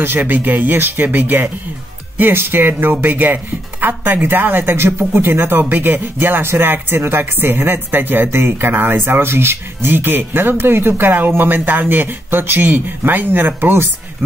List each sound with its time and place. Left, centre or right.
0.0 s speech: right